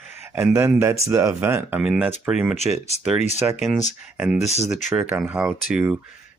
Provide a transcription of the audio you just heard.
And then that's the event. I mean, that's pretty much it. It's 30 seconds, and this is the trick on how to